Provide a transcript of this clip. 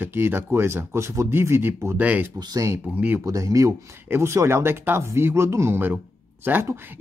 Aqui da coisa, quando você for dividir por 10, por 100, por 1000, por 10 mil, é você olhar onde é que está a vírgula do número, certo?